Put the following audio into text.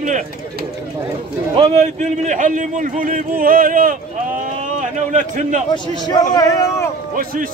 مليح وما يدي المليح اللي مولفو ليبوها يا هنا ولا تهنى. وشي.